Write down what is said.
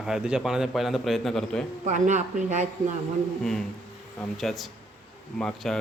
हळदीच्या पानाचा पहिल्यांदा प्रयत्न करतोय. पानं आपली आहेत ना म्हणून. आमच्याच मागच्या.